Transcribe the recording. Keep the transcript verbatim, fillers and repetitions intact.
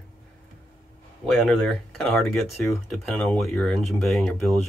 Way under there, kind of hard to get to depending on what your engine bay and your bilge.